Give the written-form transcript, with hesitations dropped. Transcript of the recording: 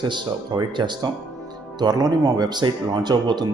Provide చేస్తాం. త్వరలోనే మా వెబ్సైట్ లాంచ్ అవబోతుంది.